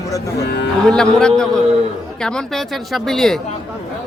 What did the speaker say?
কুমিল্লা মুরাদনগর। কেমন পেয়েছেন সব মিলিয়ে?